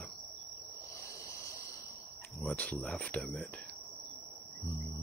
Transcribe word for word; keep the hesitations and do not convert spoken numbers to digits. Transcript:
What's left of it.